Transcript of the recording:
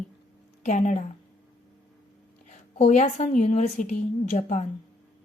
Canada. Koyasan University, Japan.